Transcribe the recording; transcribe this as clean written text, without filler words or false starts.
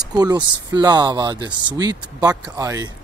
Quercus flava, the sweet buckeye.